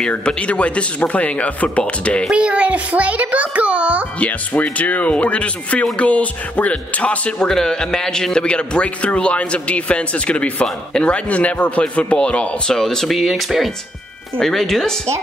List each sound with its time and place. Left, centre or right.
0.2 s a man's voice: left
2.3 s a child's voice: right
4.2 s a man's voice: left
7.4 s a man's voice: centre
12.7 s speech: centre